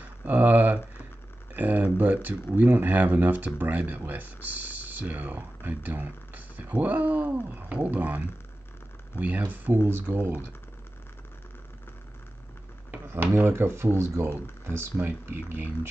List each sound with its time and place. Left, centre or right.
0.0 s speech: right
9.8 s speech: right
13.0 s speech: right
15.0 s speech: right